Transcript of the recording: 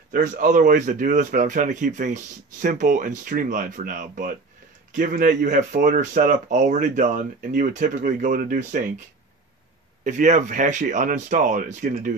There's other ways to do this, but I'm trying to keep things simple and streamlined for now. But given that you have Fotor setup already done and you would typically go to do sync, if you have Hakchi uninstalled, it's going to do